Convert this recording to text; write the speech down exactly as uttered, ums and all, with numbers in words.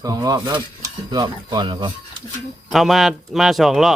สองรอบแล้วรอบก่อนแล้วก็ เอามามาสองรอบ.